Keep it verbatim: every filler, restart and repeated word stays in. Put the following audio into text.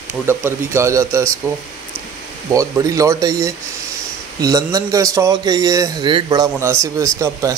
Hood अपर भी कहा जाता है इसको। बहुत बड़ी लॉट है ये, लंदन का स्टॉक है ये। रेट बड़ा मुनासिब है इसका।